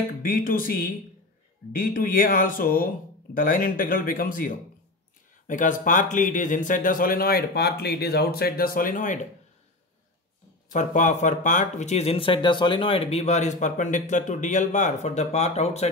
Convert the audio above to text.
B to C, D to A also, the line integral becomes 0. Because partly it is inside the solenoid, partly it is outside the solenoid. For part which is inside the solenoid, B bar is perpendicular to dl bar. For the part outside